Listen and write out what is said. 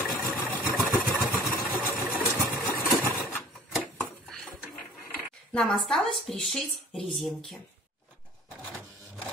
Нам осталось пришить резинки.